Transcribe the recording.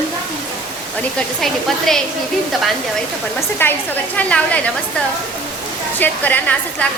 आणि इकडच्या साईडने पत्रे, ही भिंत बांधली इथं पण मस्त टाईल्स वगैरे छान लावलाय ना मस्त. शेतकऱ्यांना असंच लागतं.